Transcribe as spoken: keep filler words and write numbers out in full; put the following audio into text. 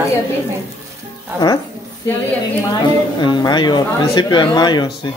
¿Ah? Sí, en mayo. En mayo, al principio de mayo, sí.